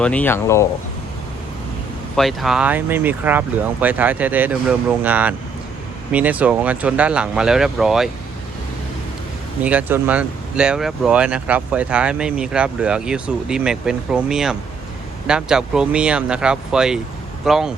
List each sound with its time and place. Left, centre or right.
0.0 s speech: centre
2.1 s speech: centre
9.6 s speech: centre